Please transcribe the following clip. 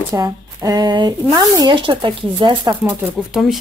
I mamy jeszcze taki zestaw motylków. To mi się